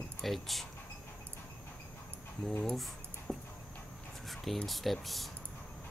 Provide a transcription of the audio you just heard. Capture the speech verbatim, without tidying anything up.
H, move fifteen steps.